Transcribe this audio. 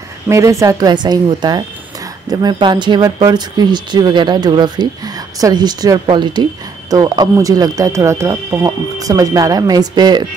मेरे साथ तो ऐसा ही होता है। जब मैं 5-6 बार पढ़ चुकी हूँ हिस्ट्री वगैरह, geography, sorry history और पॉलिटी, तो अब मुझे लगता है थोड़ा थोड़ा समझ में आ रहा है। मैं इस पर।